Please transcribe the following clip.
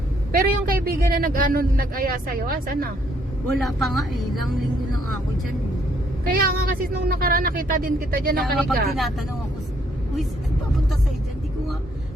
Pero yung kaibigan na nag-aya sa'yo, asan na? Wala pa nga eh. Ilang linggo lang ako dyan eh. Kaya nga kasi nung nakaraan nakita din kita dyan Kaya nga pag nakahiga. tinatanong ako, uy, sino papunta sa'yo dyan? Di ko nga,